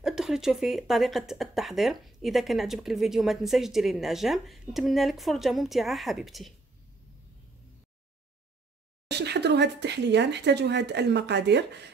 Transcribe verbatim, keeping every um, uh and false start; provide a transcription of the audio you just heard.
ادخلي تشوفي طريقه التحضير. إذا كان عجبك الفيديو ما تنسايش ديري لنا j'aime. نتمنى لك فرجه ممتعة حبيبتي. باش نحضروا هذه التحلية نحتاجوا هاد المقادير.